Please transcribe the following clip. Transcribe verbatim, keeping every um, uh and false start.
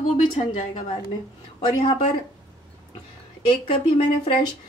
वो भी छन जाएगा बाद में। और यहाँ पर एक कप ही मैंने फ्रेश।